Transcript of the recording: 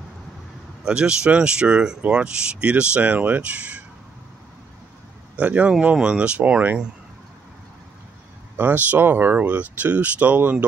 I just finished her watch, eat a sandwich. That young woman this morning, I saw her with two stolen